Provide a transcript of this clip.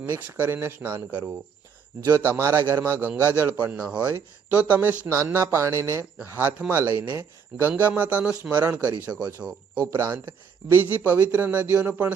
Mix કરીને સ્નાન કરવું. જો તમારા ઘરમાં ગંગાજળ પણ ન હોય તો તમે સ્નાનના પાણીને હાથમાં લઈને ગંગા માતાનું સ્મરણ કરી શકો છો. ઉપરાંત બીજી પવિત્ર નદીઓનું પણ.